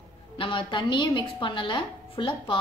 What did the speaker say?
நம்ம தண்ணியே மிக்ஸ் பண்ணலை, ஃபுல்லாக.